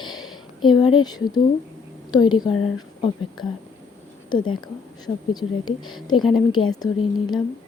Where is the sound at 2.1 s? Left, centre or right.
Centre.